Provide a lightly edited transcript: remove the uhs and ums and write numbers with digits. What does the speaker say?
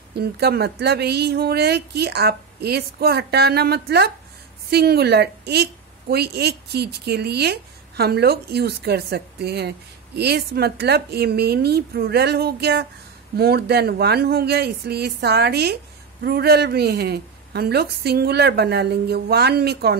इनका मतलब यही हो रहा है कि आप एस को हटाना मतलब सिंगुलर, एक कोई एक चीज के लिए हम लोग यूज कर सकते हैं। एस मतलब ये मेनी प्लूरल हो गया, more than one हो गया, इसलिए सारे प्लूरल में हैं, हम लोग सिंगुलर बना लेंगे, वन में।